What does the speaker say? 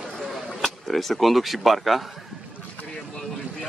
Trebuie să conduc și barca.